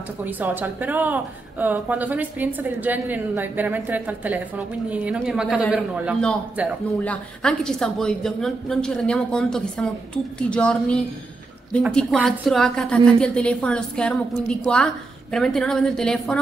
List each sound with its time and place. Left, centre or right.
0.2 s a woman's voice: centre